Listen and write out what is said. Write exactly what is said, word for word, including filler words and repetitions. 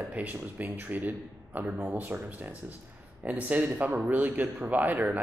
Patient was being treated under normal circumstances. And to say that if I'm a really good provider and